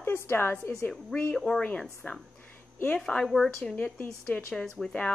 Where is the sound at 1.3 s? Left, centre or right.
Centre.